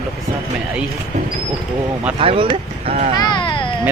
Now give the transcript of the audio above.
लोग के साथ में आई है। ओहो मत हाय बोल दे। हाँ।